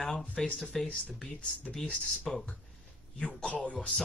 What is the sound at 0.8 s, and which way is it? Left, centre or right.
Speech, left.